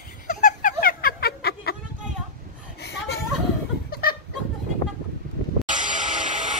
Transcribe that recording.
Hindi ko na kaya. Tama na.